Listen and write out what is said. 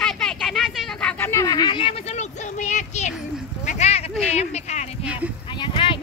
ไปไกลมาซื้อกับข้าวกับน้ำอาหารแลงมาซื้อลูกซื้อเมียกิน แม่ค้าก็แถม แม่ค้าได้แถม อะยังอ้าย